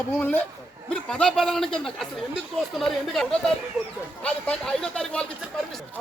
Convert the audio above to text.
భూముల్ని మీరు పదానికి అసలు ఎందుకు చూస్తున్నారు? ఎందుకు 5వ తారీఖు, అది 5వ తారీఖు వాళ్ళకి ఇచ్చిన పర్మిషన్.